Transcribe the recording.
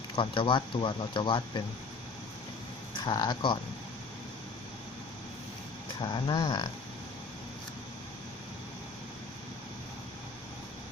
ก่อนจะวาดตัวเราจะวาดเป็น ขาก่อน ขาหน้า